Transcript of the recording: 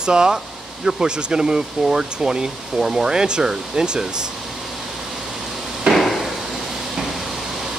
Saw, your pusher's going to move forward 24 more inches.